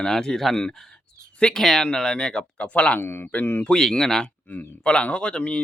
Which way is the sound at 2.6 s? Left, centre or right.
Left.